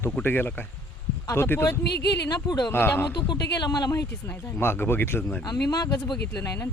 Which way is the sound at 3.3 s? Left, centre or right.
Left.